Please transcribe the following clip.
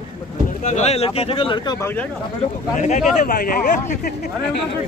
लड़का कहाँ है? लड़की की जगह लड़का भाग जाएगा। लड़का कैसे भाग जाएगा? अरे।